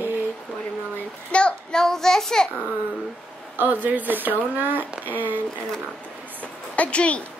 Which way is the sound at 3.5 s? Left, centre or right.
Right.